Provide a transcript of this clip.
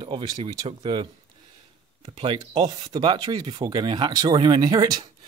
Obviously we took the plate off the batteries before getting a hacksaw anywhere near it.